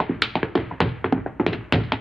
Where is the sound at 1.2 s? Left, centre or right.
Centre.